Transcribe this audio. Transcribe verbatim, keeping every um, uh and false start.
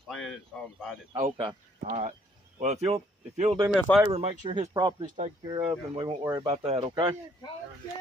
Plan, it's all divided. Okay. All right. Well, if you'll if you'll do me a favor, make sure his property's taken care of, and we won't worry about that. Okay.